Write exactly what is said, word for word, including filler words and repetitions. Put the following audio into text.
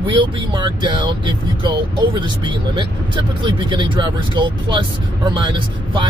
Will be marked down if you go over the speed limit. Typically, beginning drivers go plus or minus five.